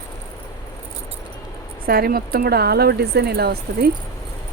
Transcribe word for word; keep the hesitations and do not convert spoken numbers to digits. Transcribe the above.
శారీ మొత్తం కూడా all over design ఇలా వస్తుంది.